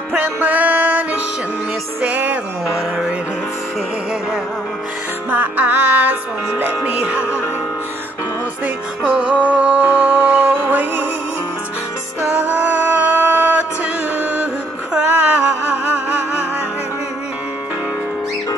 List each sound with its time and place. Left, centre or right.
0.1 s music: right
5.3 s music: right
9.1 s music: right
12.3 s music: right
15.0 s music: right